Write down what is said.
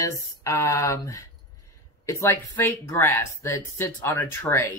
It's like fake grass that sits on a tray.